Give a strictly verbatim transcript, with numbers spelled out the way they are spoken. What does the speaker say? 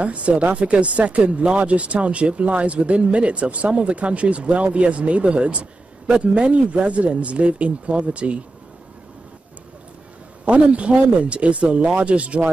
South Africa's second largest township, lies within minutes of some of the country's wealthiest neighborhoods, but many residents live in poverty. Unemployment is the largest driver.